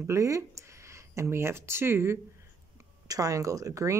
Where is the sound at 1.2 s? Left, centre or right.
Right.